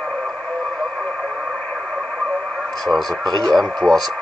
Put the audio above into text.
So the preamp was